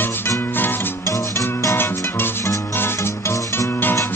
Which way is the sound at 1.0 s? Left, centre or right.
Left.